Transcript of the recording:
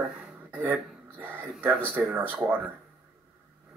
It devastated our squadron.